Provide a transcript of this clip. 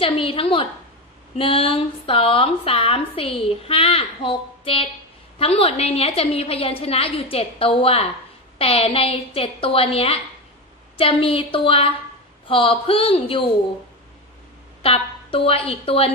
จะมีทั้งหมด 1 2 3 4 5 6 7 ทั้งหมดในนี้จะมีพยัญชนะอยู่ 7 ตัว แต่ใน 7 ตัวนี้ จะมีตัวผอผึ้งอยู่ กับตัวอีกตัว